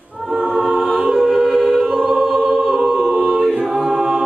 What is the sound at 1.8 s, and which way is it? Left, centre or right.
Choir, centre.